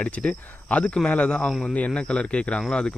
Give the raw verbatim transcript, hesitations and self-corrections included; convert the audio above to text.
அடிச்சுட்டு அதுக்கு மேலே தான் அவங்க வந்து என்ன கலர் கேட்குறாங்களோ அதுக்கு.